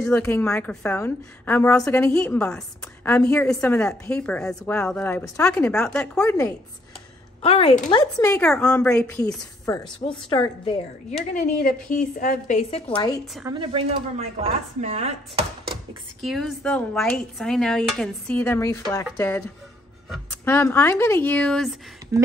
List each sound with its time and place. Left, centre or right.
0.0 s a woman's voice: centre
7.4 s a woman's voice: left
8.2 s a woman's voice: centre
10.6 s a woman's voice: left
11.3 s a woman's voice: left
13.5 s speech: right
16.2 s a woman's voice: centre